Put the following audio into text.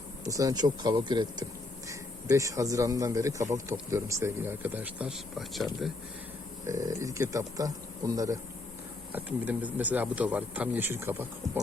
Bu sene çok kabak ürettim. 5 Haziran'dan beri kabak topluyorum sevgili arkadaşlar bahçemde. İlk etapta bunları. Bakın bir de mesela bu da var. Tam yeşil kabak.